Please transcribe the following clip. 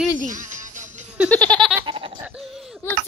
Unity. Let's